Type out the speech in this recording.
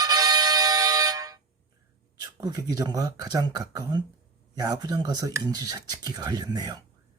축구 경기장과 가장 가까운 야구장 가서 인증샷 찍기가 걸렸네요.